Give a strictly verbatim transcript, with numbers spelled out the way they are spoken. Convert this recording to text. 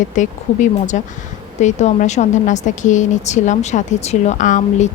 খেতে খুবই মজা। তো এই তো আমরা সন্ধ্যার নাস্তা খেয়ে নিচ্ছিলাম, সাথে ছিল আম, লিচু।